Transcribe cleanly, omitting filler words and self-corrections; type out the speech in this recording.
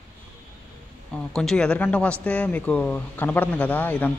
కొంచెం ఎదరకంట వస్తే మీకు కనపడుతుంది కదా, ఇదంతా.